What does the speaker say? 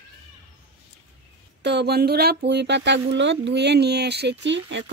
তো বন্ধুরা, পুঁই পাতাগুলো ধুয়ে নিয়ে এসেছি। এখন।